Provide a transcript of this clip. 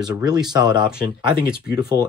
Is a really solid option. I think it's beautiful.